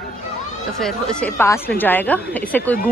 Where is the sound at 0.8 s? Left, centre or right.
Centre.